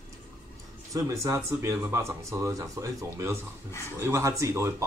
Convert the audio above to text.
所以每次他吃别人的肉粽的时候，都讲说：“哎，怎么没有什么？”因为他自己都会包。